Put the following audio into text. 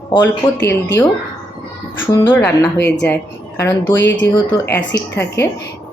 অল্প তেল দিয়েও সুন্দর রান্না হয়ে যায়, কারণ দইয়ে যেহেতু অ্যাসিড থাকে।